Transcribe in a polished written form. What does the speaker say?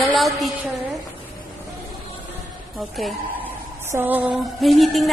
Hello, teacher. Okay. So, may meeting na.